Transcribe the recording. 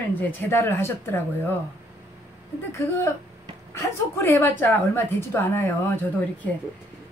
이제 재단을 하셨더라고요. 근데 그거 한 소쿠리 해봤자 얼마 되지도 않아요. 저도 이렇게.